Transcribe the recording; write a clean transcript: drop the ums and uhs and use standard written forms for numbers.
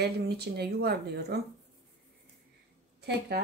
Elimin içinde yuvarlıyorum. Tekrar.